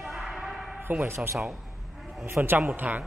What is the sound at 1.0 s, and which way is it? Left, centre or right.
A man's voice, right.